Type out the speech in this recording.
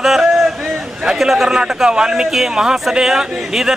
Akhila Karnataka Valmiki ಮಹಾಸಭೆಯ Bidar.